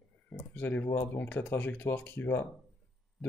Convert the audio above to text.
Vous allez voir donc la trajectoire qui va de